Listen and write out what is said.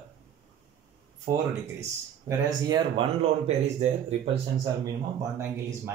4 degrees. Whereas here one lone pair is there, repulsions are minimum, bond angle is